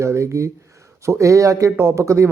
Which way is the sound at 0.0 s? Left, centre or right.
Right.